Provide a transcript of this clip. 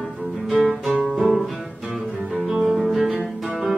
(no speech)